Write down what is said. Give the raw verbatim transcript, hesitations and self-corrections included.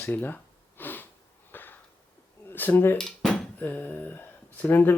Şimdi e, silindir.